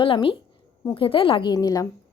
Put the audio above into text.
আমি মুখেতে লাগিয়ে নিলাম।